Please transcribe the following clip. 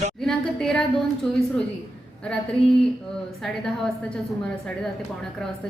दिनांक 13/2/24 रोजी रात्री 10:30 वाजताच्या सुमारास, 10:30 ते 10:45 वाजता.